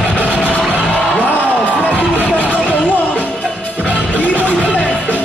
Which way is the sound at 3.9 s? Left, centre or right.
Left.